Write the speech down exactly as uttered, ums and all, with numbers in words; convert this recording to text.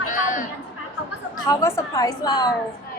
เหมือนกันใช่ไหมเขาก็เซอร์ไพรส์ เขาก็เซอร์ไพรส์เรา